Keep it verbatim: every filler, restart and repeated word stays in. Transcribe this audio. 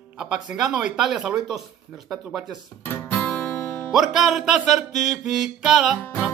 Apatzingán, Italia, saluditos, mis respetos, guaches. Por carta certificada.